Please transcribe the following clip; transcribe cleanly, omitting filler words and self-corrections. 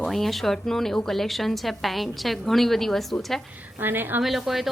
અહીંયા શર્ટનું ને એવું કલેક્શન છે, પેન્ટ છે, ઘણી બધી વસ્તુ છે. અને અમે લોકોએ તો